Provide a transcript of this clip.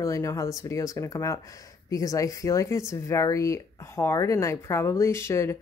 Really know how this video is going to come out because I feel like it's very hard and I probably should.